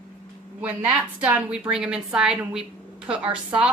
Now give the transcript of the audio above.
When that's done, we bring them inside and we put our saw